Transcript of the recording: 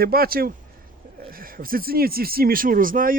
Бачив. В Цицинівці всі Мішуру знають.